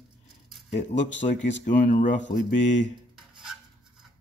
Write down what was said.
It looks like it's going to roughly be